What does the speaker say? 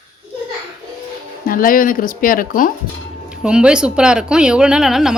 நல்லாவே வந்து கிறிஸ்பியாக இருக்கும். ரொம்பவே சூப்பராக இருக்கும். எவ்வளோ நாள் ஆனாலும் நம்ம.